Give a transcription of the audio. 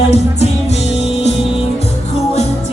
ที่มี ควร